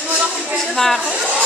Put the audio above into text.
Maar goed.